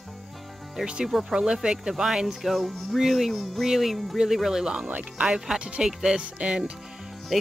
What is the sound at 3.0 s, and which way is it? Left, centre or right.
Speech, centre.